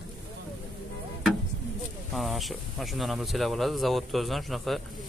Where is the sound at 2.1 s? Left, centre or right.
Centre.